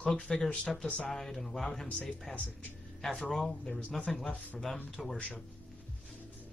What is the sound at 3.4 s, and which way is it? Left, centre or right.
Speech, centre.